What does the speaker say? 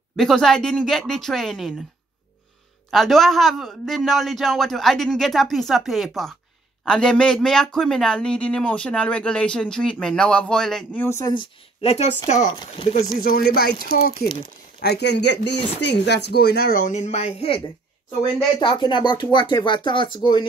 Because I didn't get the training. Although I have the knowledge and whatever, I didn't get a piece of paper. And they made me a criminal needing emotional regulation treatment. Now a violent nuisance. Let us talk. Because it's only by talking I can get these things that's going around in my head. So when they're talking about whatever thoughts going